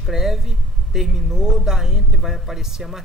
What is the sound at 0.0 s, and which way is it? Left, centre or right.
Speech, centre.